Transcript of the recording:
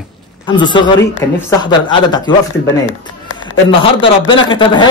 منذ صغري كان نفسي احضر القعدة بتاعت وقفه البنات، النهارده ربنا كتبها.